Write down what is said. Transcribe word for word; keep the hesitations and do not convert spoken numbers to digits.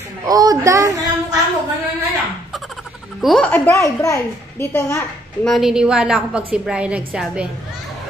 Oh, da. Ano na lang mukha mo, ganun na lang. Oh, ay, Bri, Bri. Dito nga. Maniniwala ako pag si Brian nagsabi.